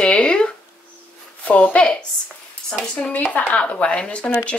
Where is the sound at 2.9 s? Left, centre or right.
Left.